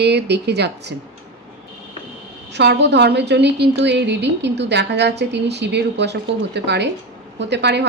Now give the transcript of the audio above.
দেখে যাচ্ছেন। সর্বধর্মের জন্যই কিন্তু এই রিডিং, কিন্তু দেখা যাচ্ছে তিনি শিবের উপাসকও হতে পারে।